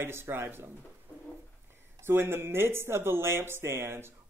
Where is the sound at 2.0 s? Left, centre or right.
Right.